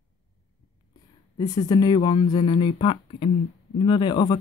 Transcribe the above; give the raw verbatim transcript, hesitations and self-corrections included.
This is the new ones in a new pack, in you know the other.